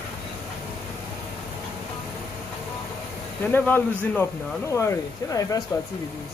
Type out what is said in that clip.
They never loosen up now. No worry. Say na your first party be this.